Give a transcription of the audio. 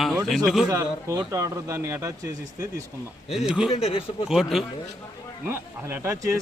ఎందుకు? Sir, court order దాన్ని attach చేసి ఇస్తే తీసుకుందాం. ఎందుకు కోర్టు? అసలు అటాచ్ చేసి.